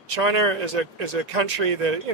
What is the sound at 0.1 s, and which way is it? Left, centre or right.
Speech, right.